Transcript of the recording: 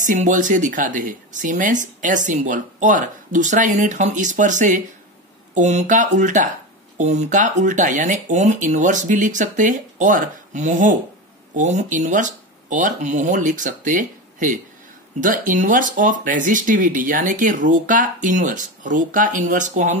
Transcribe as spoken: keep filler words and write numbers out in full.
Symbol से दिखाते हैं, siemens S symbol. और दूसरा यूनिट हम इस पर से ओम का उल्टा, ओम का उल्टा यानी ओम इनवर्स भी लिख सकते हैं और मोहो, ओम इनवर्स और मोहो लिख सकते हैं। The inverse of resistivity यानी कि रो का इनवर्स, रो का इनवर्स को हम।